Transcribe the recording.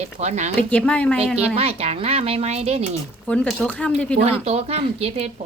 เห็ดเพาะหนัง ไปเก็บมาใหม่ๆ ไปเก็บมาจากหน้าใหม่ๆเด้นี่ ฝนก็ตกค่ำเด้พี่น้อง ฝนตกค่ำเก็บเห็ดเพ